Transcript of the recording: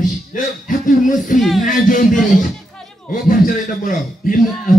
Yewe. Ariko uyu munsi mwagendereye. Abo kwa Cyarenda muri aho. Muri aho.